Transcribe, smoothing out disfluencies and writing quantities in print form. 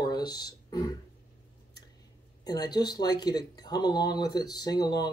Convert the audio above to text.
Chorus. And I'd just like you to hum along with it, sing along.